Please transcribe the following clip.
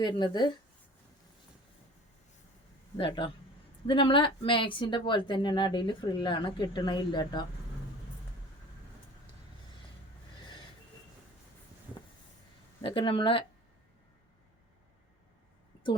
വരുന്നത് ഇതാട്ടോ. ഇത് നമ്മളെ മാക്സിന്റെ പോലെ തന്നെയാണ്, അടിയിൽ ഫ്രില്ലാണ്, കിട്ടണില്ല കേട്ടോ. ഇതൊക്കെ നമ്മളെ.